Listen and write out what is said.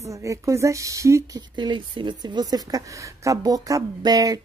É coisa chique que tem lá em cima. Se você ficar com a boca aberta.